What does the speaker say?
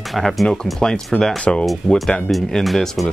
I have no complaints for that. So with that being in this with a